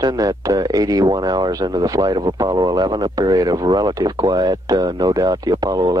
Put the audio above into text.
At 81 hours into the flight of Apollo 11, a period of relative quiet. No doubt the Apollo